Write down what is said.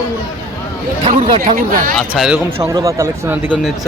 ঠাকুরঘাট, ঠাকুরঘাট। আচ্ছা, এরকম সংগ্রহ বা কালেকশনের দিকে নিচ্ছে।